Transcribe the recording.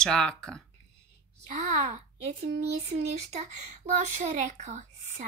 Čaka. Ja ti nisam ništa loše rekao.